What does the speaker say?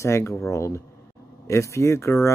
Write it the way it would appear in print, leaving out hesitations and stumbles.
Segworld. If you grew